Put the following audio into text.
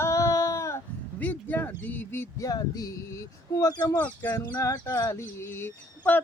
విద్యార్థి విద్యార్థి ఒక మొక్కను నాటాలి.